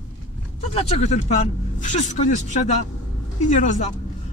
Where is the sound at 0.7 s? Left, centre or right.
Centre.